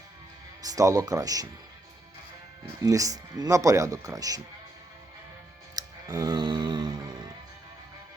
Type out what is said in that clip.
Стало краще. Не на порядок краще.